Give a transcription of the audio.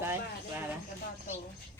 Voilà.